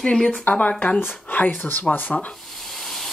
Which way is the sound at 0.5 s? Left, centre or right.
Left.